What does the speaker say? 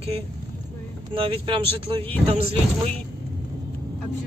Навіть прям житлові, там з людьми.